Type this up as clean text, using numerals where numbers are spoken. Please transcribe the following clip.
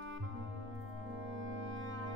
(no speech)